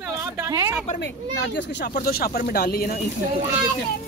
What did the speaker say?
आप डाल शापर में, नादिया उसके शापर दो, शापर में डाल लीजिए ना।